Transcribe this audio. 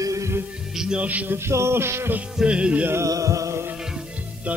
Жнешь ты то, что сеял.